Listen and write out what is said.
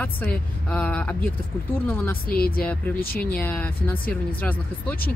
Объектов культурного наследия, привлечения финансирования из разных источников.